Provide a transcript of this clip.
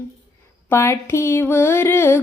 पाठीवर.